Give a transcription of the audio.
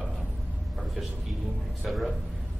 artificial heating, etc.